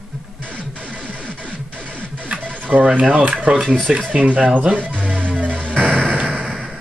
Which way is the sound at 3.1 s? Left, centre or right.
Right.